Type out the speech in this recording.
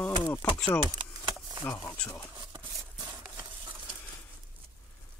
Oh, Poxo. Oh, Oxo.